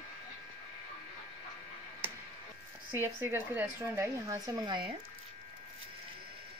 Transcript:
CFC करके restaurant है, यहाँ से मंगाए हैं।